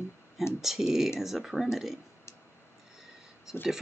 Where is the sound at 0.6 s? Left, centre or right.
Centre.